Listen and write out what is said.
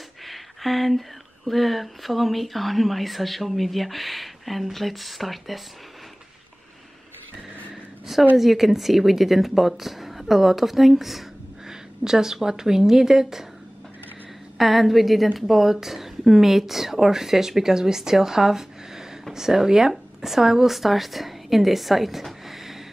And follow me on my social media, and let's start this. So as you can see, we didn't bought a lot of things, just what we needed, and we didn't bought meat or fish because we still have. So yeah, so I will start in this side.